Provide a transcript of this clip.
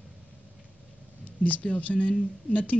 Display option and nothing.